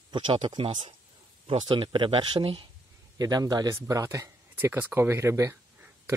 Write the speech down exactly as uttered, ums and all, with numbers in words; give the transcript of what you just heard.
Початок в нас просто неперевершений. Йдемо далі збирати ці казкові гриби.